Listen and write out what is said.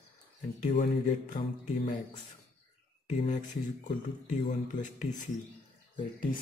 And T1 you get from Tmax. Tmax is equal to T1 plus Tc, where Tc